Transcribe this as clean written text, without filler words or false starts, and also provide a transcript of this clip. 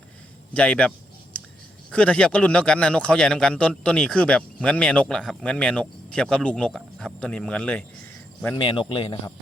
ใหญ่แบบ คือถ้าเทียบกับรุ่นเดียวกันนะนกเขาใหญ่นำกันตัวนี้คือแบบเหมือนแม่นกแหละครับเหมือนแม่นกเทียบกับลูกนกอะครับตัวนี้เหมือนเลย เหมือนแม่นกเลยนะครับ